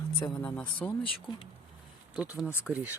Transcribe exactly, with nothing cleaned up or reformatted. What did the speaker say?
Це вона на сонечку. Тут вона скоріше.